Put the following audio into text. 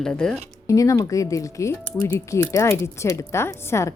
ഇനി നമുക്ക് ഇതിലേക്ക് ഉരുക്കിയിട്ട് അരിച്ചെടുത്ത ശർക്കര.